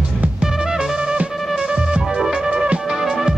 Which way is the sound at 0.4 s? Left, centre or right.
Right.